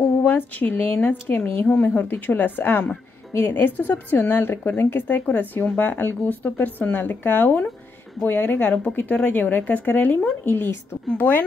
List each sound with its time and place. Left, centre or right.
0.2 s a woman's voice: left
11.1 s speech: left